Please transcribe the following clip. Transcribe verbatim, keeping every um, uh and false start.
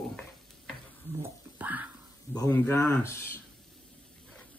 Mukbang. Bahong gas.